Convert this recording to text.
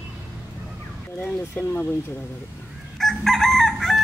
ఏడేళ్ళు సినిమా పోయించారు అది.